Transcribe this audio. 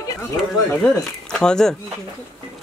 हजुर। हजुर।